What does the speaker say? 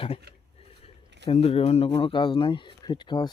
খায়। এন্দুরের অন্য কোনো কাজ নাই, ফিট খাওয়া।